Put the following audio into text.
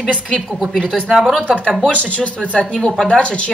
Себе скрипку купили. То есть, наоборот, как-то больше чувствуется от него подача, чем